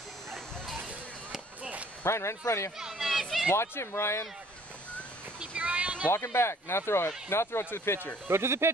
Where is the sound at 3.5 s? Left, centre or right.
Left.